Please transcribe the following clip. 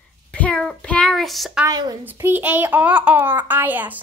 Parris Islands. Parris.